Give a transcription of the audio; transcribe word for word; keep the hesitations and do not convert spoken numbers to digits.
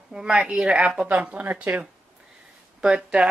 We might eat an apple dumpling or two. But uh,